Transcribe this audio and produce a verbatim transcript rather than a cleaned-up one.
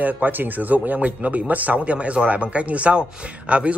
Quá trình sử dụng anh em nghịch nó bị mất sóng thì em hãy dò lại bằng cách như sau. À, ví dụ.